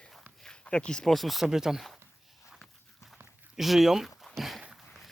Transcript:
W jaki sposób sobie tam żyją.